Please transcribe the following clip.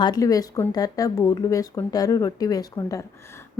గారెలు వేసుకుంటారట, బూర్లు వేసుకుంటారు, రొట్టి వేసుకుంటారు.